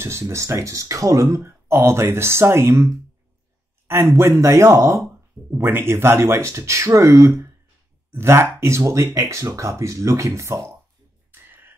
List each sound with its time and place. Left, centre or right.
0.0 s speech: right
11.4 s whispering: right